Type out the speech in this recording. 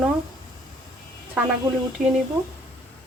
ছানাগুলি উঠিয়ে নিব।